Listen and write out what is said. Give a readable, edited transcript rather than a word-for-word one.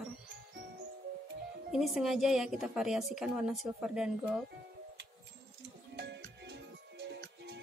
Ini sengaja ya kita variasikan warna silver dan gold.